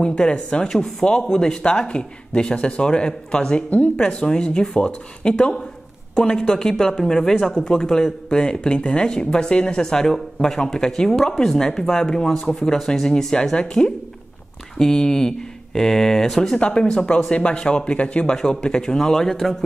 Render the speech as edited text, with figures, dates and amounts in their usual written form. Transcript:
O interessante, o foco, o destaque deste acessório é fazer impressões de fotos. Então, conectou aqui pela primeira vez, acoplou aqui pela internet, vai ser necessário baixar um aplicativo. O próprio Snap vai abrir umas configurações iniciais aqui e solicitar permissão para você baixar o aplicativo. Baixou o aplicativo na loja, tranquilo.